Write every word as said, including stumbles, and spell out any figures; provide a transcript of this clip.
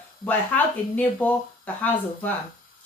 But I have a neighbor that has a van.